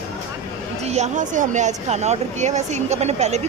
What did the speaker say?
जी यहाँ से हमने आज खाना ऑर्डर किया है। वैसे इनका मैंने पहले भी।